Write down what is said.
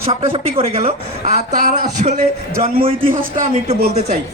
সাপটাসাপটি করে গেল। আর তার আসলে জন্ম ইতিহাসটা আমি একটু বলতে চাই।